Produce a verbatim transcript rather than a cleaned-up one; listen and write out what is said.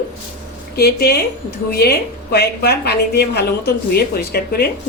কেটে ধুয়ে কয়েকবার পানি দিয়ে ভালো মতন ধুয়ে পরিষ্কার করে।